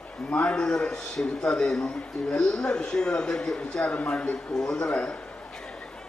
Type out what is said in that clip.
ಮಾಡಿದರೆ ಸಿಗ್ತದೇನು, ಇವೆಲ್ಲ ವಿಷಯಗಳ ಬಗ್ಗೆ ವಿಚಾರ ಮಾಡಲಿಕ್ಕೆ ಹೋದರೆ.